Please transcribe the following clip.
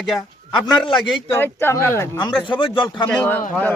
আপনার লাগেই তো। এই তো আমরা লাগি। আমরা সবাই জল খামু।